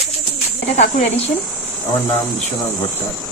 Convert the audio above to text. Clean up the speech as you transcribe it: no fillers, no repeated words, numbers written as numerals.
এটা কাকুর এডিশন। আমার নাম বিশ্বনাথ ভট্টাচার্য।